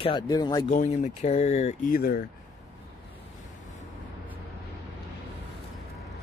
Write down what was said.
Cat didn't like going in the carrier either.